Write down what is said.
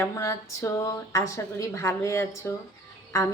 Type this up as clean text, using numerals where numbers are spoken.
কেমন আছো? আশা করি ভালোই আছো। আমি।